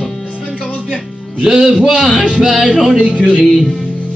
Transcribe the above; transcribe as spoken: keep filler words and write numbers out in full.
La semaine commence bien. Je vois un cheval dans l'écurie.